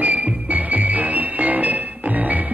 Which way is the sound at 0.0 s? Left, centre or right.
Right.